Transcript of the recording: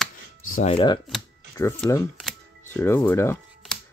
Psyduck, Drifblim, Sudowoodo.